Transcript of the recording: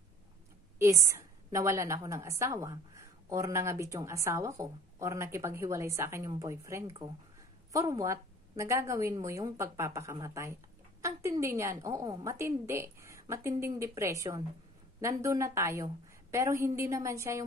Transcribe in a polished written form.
Is nawalan ako ng asawa or nangabit yung asawa ko or nakipaghiwalay sa akin yung boyfriend ko. For what? Nagagawin mo yung pagpapakamatay. Ang tindi niyan, oo, matindi. Matinding depression. Nandun na tayo. Pero hindi naman siya yung